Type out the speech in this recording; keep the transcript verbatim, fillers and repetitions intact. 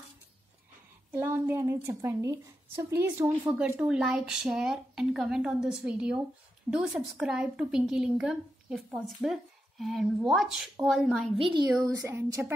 ఎలా ఉంది అనేది చెప్పండి. So please don't forget to like, share and comment on this video. Do subscribe to Pinky Lingam if possible and watch all my videos and చెప్పండి.